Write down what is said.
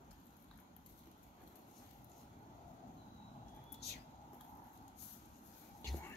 Do you want